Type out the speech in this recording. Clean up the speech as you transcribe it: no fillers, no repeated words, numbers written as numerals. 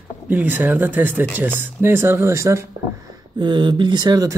Bilgisayarda test edeceğiz. Neyse arkadaşlar, bilgisayarda